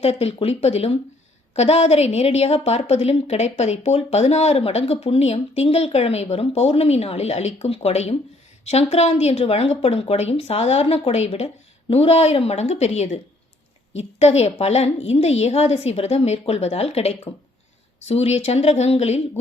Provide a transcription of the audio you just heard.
குளிப்பதிலும் கதாதரை நேரடியாக பார்ப்பதிலும் கிடைப்பதைப் போல் 16 மடங்கு புண்ணியம் திங்கட்கிழமை வரும் பௌர்ணமி நாளில் அளிக்கும் கொடையும் சங்கராந்தி என்று வழங்கப்படும் கொடையும் சாதாரண கொடையை விட 100,000 மடங்கு பெரியது. இத்தகைய பலன் இந்த ஏகாதசி விரதம் மேற்கொள்வதால் கிடைக்கும். சூரிய சந்திரகங்களில்.